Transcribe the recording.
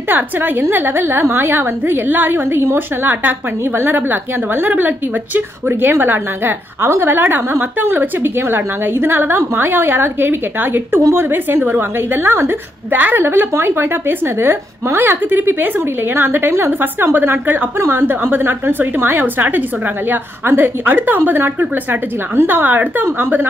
அர்ச்சனா என்ன லெவல்ல மாயா வந்து எல்லாரையும் வந்து இமோஷனலா அட்டாக் பண்ணி வல்னரபிள் ஆக்கி அந்த வல்னரபிலிட்டி வச்சு ஒரு கேம் விளையாடினாங்க. அவங்க விளையாடாம மத்தவங்கள வச்சு எப்படி கேம் விளையாடினாங்க. இதனாலதான் மாயாவை யாராவது கேள்வி கேட்டா 8-9 பேர் சேர்ந்து வருவாங்க. இதெல்லாம் வந்து வேற லெவல்ல பாயிண்ட் பாயிண்டா பேசினது மாயாக்கு திருப்பி பேச முடியல. ஏன்னா அந்த டைம்ல வந்து ஃபர்ஸ்ட் 50 நாட்கள் அப்புறம் அந்த 50 நாட்கள்னு சொல்லிட்டு மாயா ஒரு ஸ்ட்ராட்டஜி சொல்றாங்க இல்லையா, அந்த அடுத்த 50 நாட்களுக்குள்ள ஸ்ட்ராட்டஜில அந்த அடுத்த 50